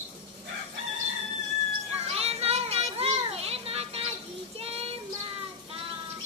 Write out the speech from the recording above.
जय माता दी, जय माता दी, जय माता।